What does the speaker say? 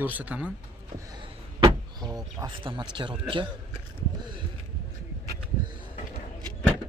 Ko'rsataman. Xo'p, avtomat korobka.